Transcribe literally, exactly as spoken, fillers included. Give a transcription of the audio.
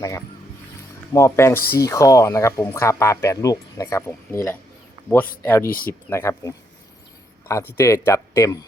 นะครับ หม้อแปลงซีคอนะครับผม capa แปดลูกนะครับผมนี่แหละ Bose แอล ดี สิบ นะครับผม ทรานซิสเตอร์จัดเต็ม